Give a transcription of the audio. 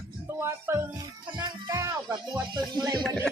ตัวตึงพระนั่งเกล้ากับตัวตึงเลยวันนี้